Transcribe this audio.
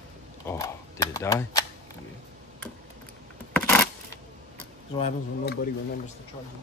Oh, did it die? Yeah. That's what happens when nobody remembers to charge.